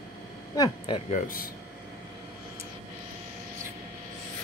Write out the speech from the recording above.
Yeah, there it goes.